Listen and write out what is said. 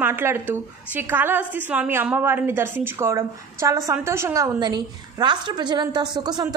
మాట్లాడుతూ శ్రీ కాళహస్తి స్వామి అమ్మవారిని దర్శించుకోవడం చాలా సంతోషంగా ఉందని, రాష్ట్ర ప్రజలంతా సుఖ.